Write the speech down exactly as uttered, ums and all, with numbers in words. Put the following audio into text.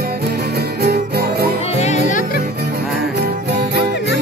El otro. Ah.